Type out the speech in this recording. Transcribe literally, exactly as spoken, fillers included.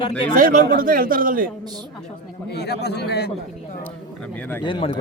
ಸಹಿ ಮಾಡ್ಕೊಡುತ್ತೆ ಹೇಳ್ತಾರೆ ಅಲ್ಲಿ. ಏನ್ ಮಾಡಿ.